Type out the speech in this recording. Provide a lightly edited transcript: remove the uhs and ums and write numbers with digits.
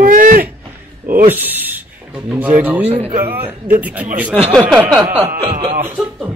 よし、忍者龍が出てきました。ちょっと。